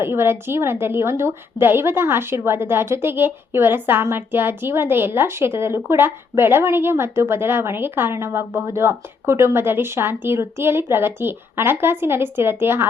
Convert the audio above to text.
ಇವರ ಜೀವನದಲ್ಲಿ ಒಂದು ದೈವದ ಆಶೀರ್ವಾದದ ಜೊತೆಗೆ ಇವರ ಸಾಮರ್ಥ್ಯ ಜೀವನದ ಎಲ್ಲ ಕ್ಷೇತ್ರದಲ್ಲೂ ಕೂಡ ಬೆಳವಣಿಗೆ ಮತ್ತು ಬದಲಾವಣೆಗೆ ಕಾರಣವಾಗಬಹುದು. ಕುಟುಂಬದಲ್ಲಿ ಶಾಂತಿ, ವೃತ್ತಿಯಲ್ಲಿ ಪ್ರಗತಿ, ಹಣಕಾಸಿನಲ್ಲಿ ಸ್ಥಿರತೆ.